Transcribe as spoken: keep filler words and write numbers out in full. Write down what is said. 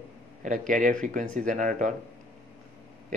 এটা career frequency generator.